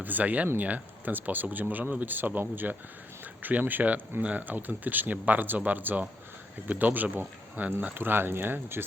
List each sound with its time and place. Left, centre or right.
0.0 s speech: right